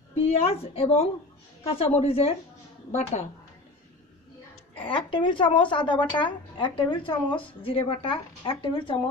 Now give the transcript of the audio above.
পেঁয়াজ এবং কাঁচামরিচের বাটা, 1 টেবিল চামচ আদা বাটা, 1 টেবিল চামচ জিরে বাটা, 1 টেবিল চামচ।